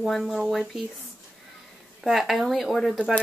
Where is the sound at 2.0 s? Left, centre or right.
Centre.